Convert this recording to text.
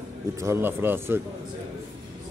وتهلا في راسك.